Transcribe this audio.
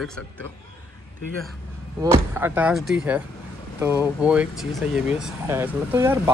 देख सकते हो, ठीक है, वो अटैच्ड ही है, तो वो एक चीज़ है, ये भी है इसमें। तो यार।